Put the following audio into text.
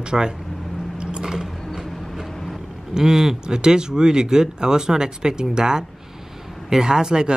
Try. It tastes really good. I was not expecting that. It has like